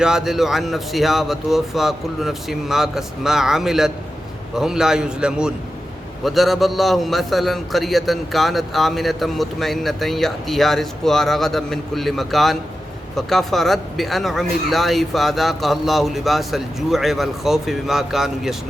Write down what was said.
تجادل عن نفسها وتوفى كل نفس ما عملت وهم لا يظلمون۔ وضرب الله مثلا قرية كانت آمنة مطمئنة يأتيها رزقها رغدا من كل مكان فكفرت بأنعم الله فأذاقها الله لباس الجوع والخوف بما كانوا يصنعون۔